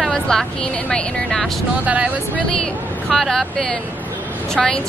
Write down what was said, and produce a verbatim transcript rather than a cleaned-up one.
I was lacking in my international, that I was really caught up in trying to